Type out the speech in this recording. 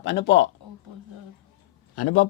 Ano po? Opo, sir. Ano ba?